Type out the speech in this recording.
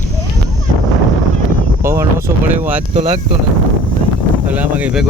પવન ઓછો પડે એવું આજ તો લાગતું નથી, એટલે આમાં કંઈ ભેગો.